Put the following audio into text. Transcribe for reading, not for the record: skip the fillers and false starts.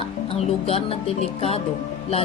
Ang lugar na delikado.